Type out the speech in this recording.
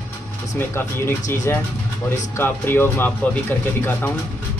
इसमें काफ़ी यूनिक चीज़ है और इसका प्रयोग मैं आपको अभी करके दिखाता हूँ।